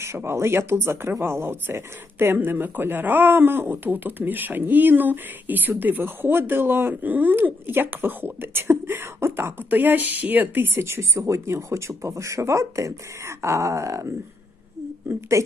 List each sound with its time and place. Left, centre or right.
0.0 s speech: right